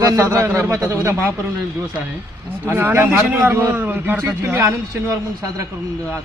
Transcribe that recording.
साजरा करा. निर्मात्याचा उद्या महापरिनिर्वाण दिवस आहे आणि त्या आनंदी शनिवार म्हणून दिवशी तुम्ही आनंद शनिवार म्हणून साजरा करून.